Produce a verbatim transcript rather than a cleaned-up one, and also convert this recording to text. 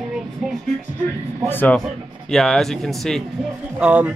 So, yeah, as you can see, um,